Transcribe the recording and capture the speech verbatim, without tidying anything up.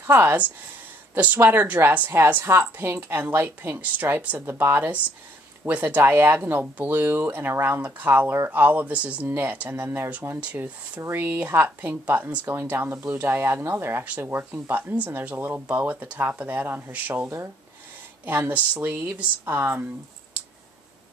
Because the sweater dress has hot pink and light pink stripes at the bodice with a diagonal blue and around the collar. All of this is knit, and then there's one, two, three hot pink buttons going down the blue diagonal. They're actually working buttons, and there's a little bow at the top of that on her shoulder. And the sleeves, um,